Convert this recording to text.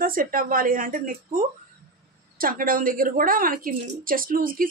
Set అవ్వాలి అంటే neck చంక డౌన్ దగ్గర కూడా మనకి చెస్ట్ లూజ్కి.